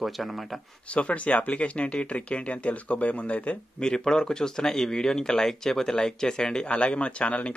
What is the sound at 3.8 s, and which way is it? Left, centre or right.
Speech, centre.